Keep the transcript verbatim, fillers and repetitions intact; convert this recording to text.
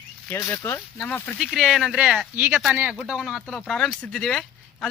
ಹೇಳ್ಬೇಕು. ನಮ್ಮ ಪ್ರತಿಕ್ರಿಯೆ ಏನಂದ್ರೆ, ಈಗ ತಾನೇ ಗುಡ್ಡವನ್ನು ಹತ್ತಲು ಪ್ರಾರಂಭಿಸುತ್ತಿದ್ದೇವೆ.